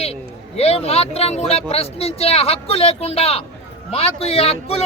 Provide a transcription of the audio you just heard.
ఏ మాత్రం కూడా ప్రశ్నించే హక్కు లేకుండా మాకు ఈ హక్కులు.